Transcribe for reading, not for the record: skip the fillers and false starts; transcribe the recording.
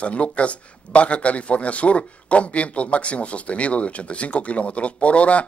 San Lucas, Baja California Sur, con vientos máximos sostenidos de 85 kilómetros por hora.